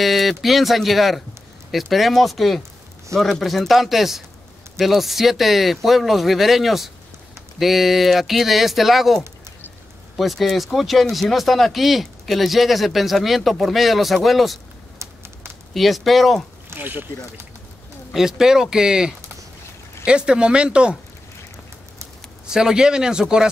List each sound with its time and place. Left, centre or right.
0.0 s speech: centre
15.7 s speech: centre
16.7 s speech: right
18.1 s speech: centre
22.5 s speech: centre